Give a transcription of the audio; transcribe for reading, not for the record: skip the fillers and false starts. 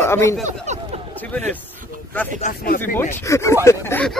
I mean, to be honest, that's my opinion.